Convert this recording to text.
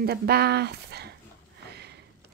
The bath.